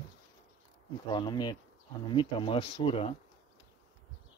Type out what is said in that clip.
Într-o anumită măsură.